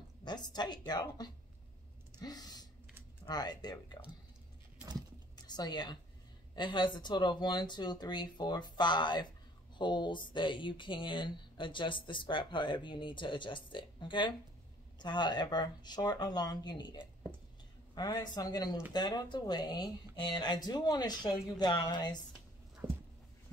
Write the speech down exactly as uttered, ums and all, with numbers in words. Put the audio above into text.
That's tight, y'all. All right, there we go. So yeah, it has a total of one, two, three, four, five holes that you can adjust the scrap however you need to adjust it, okay? To however short or long you need it. All right, so I'm gonna move that out the way. And I do wanna show you guys